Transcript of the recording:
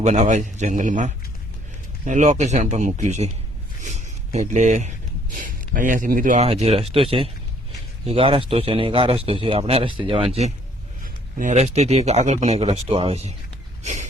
બનાવાય છે જંગલમાં અને લોકેશન પણ મૂક્યું છે. એટલે અહીંયાથી મિત્રો, આ જે રસ્તો છે, એક આ રસ્તો છે અને એક આ રસ્તો છે. આપણે આ રસ્તે જવાનું છે અને આ રસ્તેથી એક આગળ પણ એક રસ્તો આવે છે.